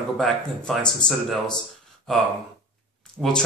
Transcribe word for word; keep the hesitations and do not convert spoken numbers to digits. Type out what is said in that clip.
Go back and find some citadels. Um, we'll try.